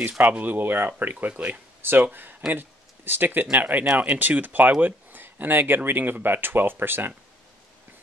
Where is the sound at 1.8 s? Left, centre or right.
Right.